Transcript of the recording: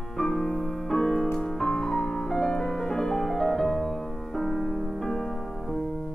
(no speech)